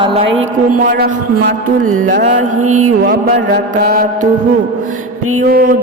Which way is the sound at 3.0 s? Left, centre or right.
Right.